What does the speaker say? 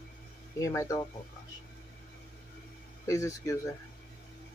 You hear my dog? Oh gosh. Please excuse her.